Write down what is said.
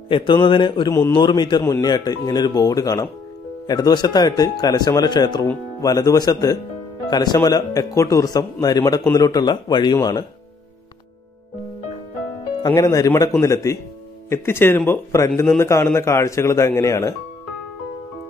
എത്തുന്നതിന് ഒരു 300 മീറ്റർ മുന്നേ ആയിട്ട് ഇങ്ങനൊരു ബോർഡ് കാണാം. ഇടതുവശത്തായിട്ട് കലശമല ക്ഷേത്രവും വലതുവശത്ത് കലശമല എക്കോ ടൂറിസം നരിമടക്കുന്നിലോട്ടുള്ള വഴിയുമാണ്. അങ്ങനെ നരിമടക്കുന്നിലെത്തി. എത്തിച്ചേരുമ്പോൾ ഫ്രണ്ടിൽ നിന്ന് കാണുന്ന കാഴ്ചകൾ ഇതങ്ങനെയാണ്.